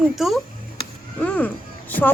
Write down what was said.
কিন্তু সব।